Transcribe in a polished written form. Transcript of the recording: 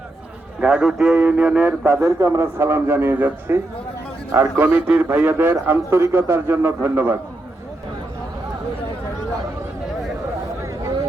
ঘাগুটিয়া ইউনিয়নের, তাদেরকে আমরা সালাম জানিয়ে যাচ্ছি। আর কমিটির ভাইয়াদের আন্তরিকতার জন্য ধন্যবাদ।